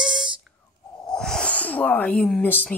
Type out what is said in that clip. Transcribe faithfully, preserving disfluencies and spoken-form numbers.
Oh, you missed me.